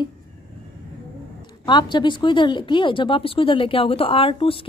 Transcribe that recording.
आप जब इसको इधर, क्लियर, जब आप इसको इधर लेके आओगे तो R2।